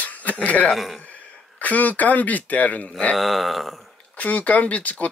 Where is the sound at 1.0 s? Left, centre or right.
Left.